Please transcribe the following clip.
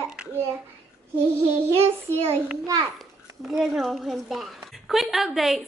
Yeah, he's silly. He got good on his back. Quick update.